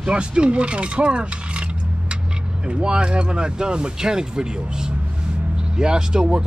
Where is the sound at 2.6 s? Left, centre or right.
Right.